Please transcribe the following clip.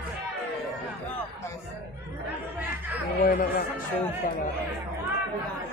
Enak, Pak, sumpah, Pak.